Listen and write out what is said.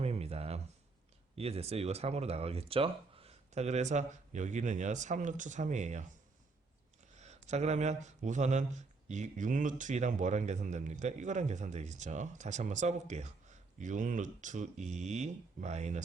3입니다. 이해됐어요? 이거 3으로 나가겠죠? 자, 그래서 여기는요, 3루트 3이에요. 자, 그러면 우선은 이 6루트 2랑 뭐랑 계산됩니까? 이거랑 계산되겠죠? 다시 한번 써볼게요. 6루트 2 마이너스.